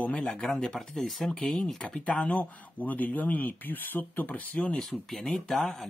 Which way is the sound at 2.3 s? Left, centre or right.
Left.